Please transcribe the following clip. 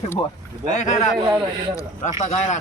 রাস্তা গায়ে রাখ।